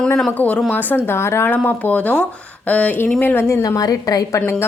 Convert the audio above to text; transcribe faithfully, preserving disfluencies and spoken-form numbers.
நமக்கு ஒரு மாதம் தாராளமாக போதும். இனிமேல் வந்து இந்த மாதிரி ட்ரை பண்ணுங்கள்.